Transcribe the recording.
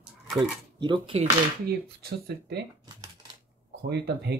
그러니까 이렇게 이제 흙이 붙였을 때 거의 일단